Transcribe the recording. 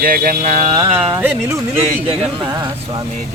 Jagannath, Jai Jagannadh Swamy.